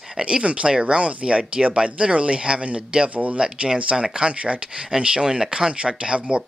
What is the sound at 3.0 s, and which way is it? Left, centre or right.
Speech, right.